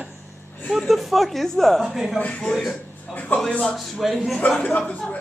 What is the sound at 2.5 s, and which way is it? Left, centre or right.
Speech, centre.